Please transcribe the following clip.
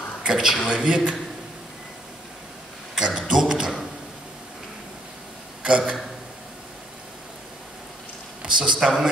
Как человек, как доктор, как составная.